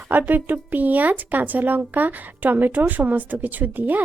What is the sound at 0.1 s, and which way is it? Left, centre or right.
Speech, right.